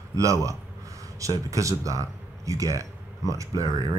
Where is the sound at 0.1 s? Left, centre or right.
Right.